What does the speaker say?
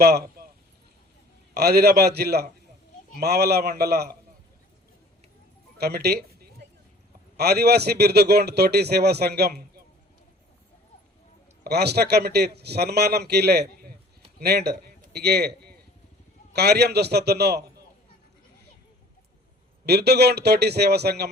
ఆదిలాబాద్ జిల్లా మావల మండల కమిటీ ఆదివాసీ బిర్దుగోండ్ తోటి సేవా సంఘం రాష్ట్ర కమిటీ సన్మానం కీలే నేండ్ ఇగే కార్యం దొస్తతునో బిర్దుగోండ్ తోటి సేవా సంఘం.